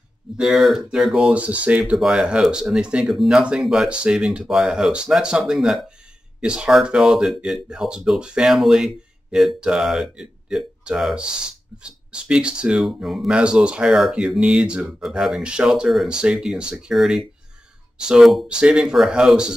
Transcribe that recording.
Their goal is to save to buy a house, and they think of nothing but saving to buy a house. And that's something that is heartfelt. It helps build family. It speaks to Maslow's hierarchy of needs of having shelter and safety and security. So saving for a house is